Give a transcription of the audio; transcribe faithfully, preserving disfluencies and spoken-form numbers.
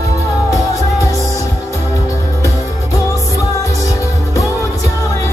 Môžeš poslať ho ďalej.